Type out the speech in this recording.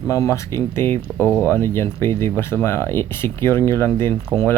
Mga masking tape o ano dyan, pwede basta ma-secure nyo lang din. Kung wala.